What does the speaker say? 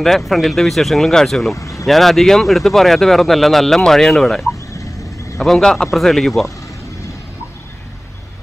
ഫ്രണ്ടിലത്തെ വിശേഷങ്ങളും കാഴ്ചകളും ഞാൻ അധികം എടുത്ത് പറയാത്ത വേറെ ഒന്നല്ല, നല്ല മഴയാണ് ഇവിടെ. അപ്പോൾ നമുക്ക് അപ്പുറ സൈഡിലേക്ക് പോവാം.